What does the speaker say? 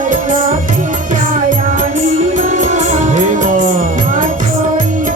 કાયાણી. હે માં.